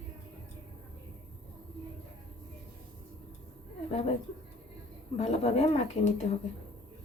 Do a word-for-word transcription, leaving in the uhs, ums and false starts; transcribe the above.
এভাবে ভালোভাবে মাখিয়ে নিতে হবে।